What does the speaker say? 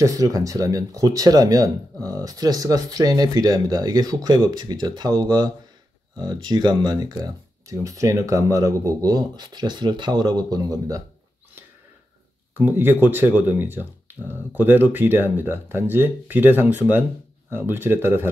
스트레스를 관찰하면 고체라면 스트레스가 strain에 비례합니다. 이게 후크의 법칙이죠. 타우가 G 감마니까요. 지금 strain을 감마라고 보고 스트레스를 타우라고 보는 겁니다. 그럼 이게 고체 거동이죠. 그대로 비례합니다. 단지 비례상수만 물질에 따라.